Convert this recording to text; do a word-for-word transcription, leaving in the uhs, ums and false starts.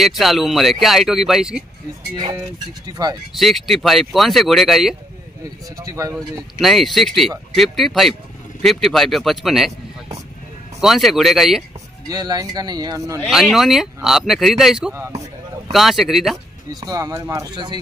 एक साल उम्र है। क्या हाइट होगी भाई इसकी? इसकी है sixty five. Sixty five. कौन से घोड़े का ये? Sixty five. नहीं, sixty fifty five fifty five है, पचपन है। कौन से घोड़े का ये? ये लाइन का नहीं है, अननोन। अननोन है। आपने खरीदा इसको? हाँ, हमने खरीदा। कहाँ से खरीदा? इसको हमारे महाराष्ट्र से।